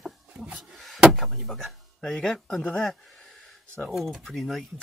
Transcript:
Oops. Come on, you bugger. There you go, under there. So all pretty neat and